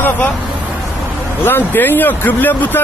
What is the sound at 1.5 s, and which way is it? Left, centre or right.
Speech, left.